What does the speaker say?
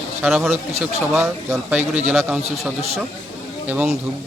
সারা ভারত কৃষক সভা জলপাইগুড়ি জেলা কাউন্সিল সদস্য এবং।